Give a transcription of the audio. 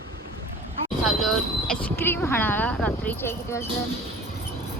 चाललो आईस्क्रीम हाणाला. रात्रीचे किती वाजले?